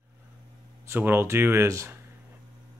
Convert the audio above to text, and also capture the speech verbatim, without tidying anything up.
So what I'll do is